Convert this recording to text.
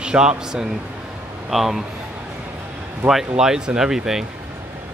Shops and bright lights and everything.